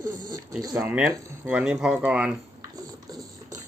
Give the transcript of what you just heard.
อีก2 เม็ดวันนี้พอก่อน